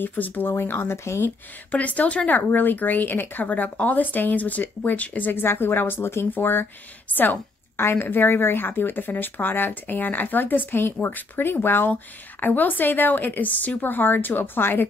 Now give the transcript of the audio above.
Leaf was blowing on the paint, but it still turned out really great, and it covered up all the stains, which is exactly what I was looking for. So I'm very, very happy with the finished product, and I feel like this paint works pretty well. I will say though, it is super hard to apply to